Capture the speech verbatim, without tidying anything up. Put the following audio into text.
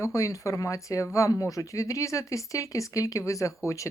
Інформація. Вам можуть відрізати стільки, скільки ви захочете.